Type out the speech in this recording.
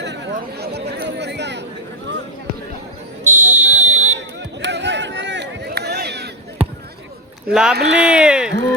Lovely.